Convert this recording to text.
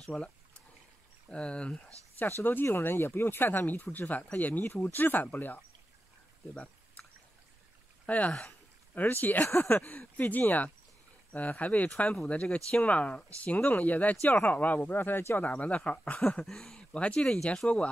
说了，像石头记这种人也不用劝他迷途知返，他也迷途知返不了，对吧？哎呀，而且最近呀，还为川普的这个清网行动也在叫好啊，我不知道他在叫哪门子好。我还记得以前说过啊。